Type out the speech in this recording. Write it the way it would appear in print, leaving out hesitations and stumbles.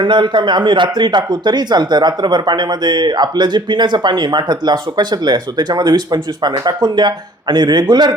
म्हणाल का आम्ही रात्री टाकू तरी चालतं. रात्रभर पाण्यामध्ये आपलं जे पिण्याचं पाणी माठातलं असो, कशातलं असो, त्याच्यामध्ये 20-25 पानं टाकून द्या आणि रेग्युलर.